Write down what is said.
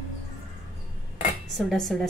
சுட சுட.